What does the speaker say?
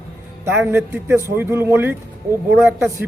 তার নেতৃত্বে শহীদুল মল্লিক ও বড় একটা।